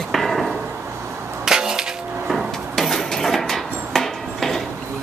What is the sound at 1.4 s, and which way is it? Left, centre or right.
Wood, centre.